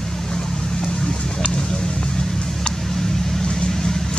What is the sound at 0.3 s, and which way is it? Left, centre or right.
Vehicle, left.